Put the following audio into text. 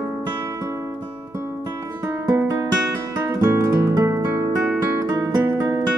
(no speech)